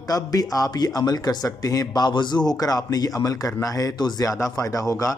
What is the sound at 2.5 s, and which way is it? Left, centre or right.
Speech, left.